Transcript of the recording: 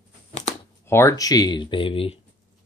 Hard cheese, baby.